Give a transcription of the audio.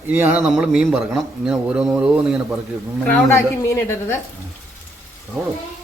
ഇനിയാണ് നമ്മൾ മീൻ പറക്കണം. ഇങ്ങനെ ഓരോന്നോരോന്നിങ്ങനെ പറക്കി. ക്രൗഡാക്കി മീൻ ഇടരുത്. ക്രൗഡോ?